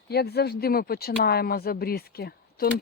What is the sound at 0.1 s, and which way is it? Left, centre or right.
Speech, left.